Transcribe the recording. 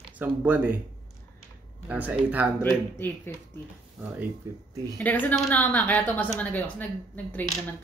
Isang buwan eh. Nasa 800. 850. Oh, 850. Hindi kasi nauna naman, kaya tumas naman na gano'n. Kasi nag-trade naman.